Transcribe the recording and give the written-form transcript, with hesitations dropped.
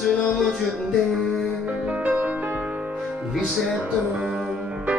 の矛盾でリセット。